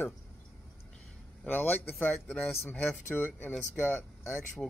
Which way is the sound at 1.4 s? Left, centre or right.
Left.